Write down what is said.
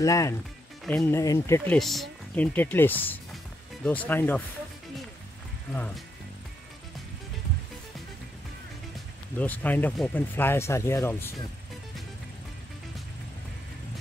Land in Titlis, those kind of open flyers are here also.